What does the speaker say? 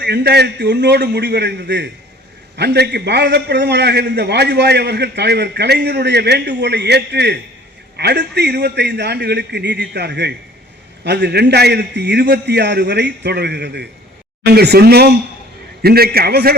2001 முடிவடைந்தது. அன்றைக்கு பாரத பிரதமராக இருந்த வாஜ்பாய் அவர்கள் தலைவர் கலைஞருடைய வேண்டுகோளை ஏற்று அடுத்து 25 ஆண்டுகளுக்கு நீடித்தார்கள். அது 2026 வரை தொடர்கிறது. நாங்கள் சொன்னோம், இன்றைக்கு அவசர.